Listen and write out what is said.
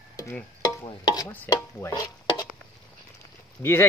โอ้ย บ่แซ่บป่วย บีใส่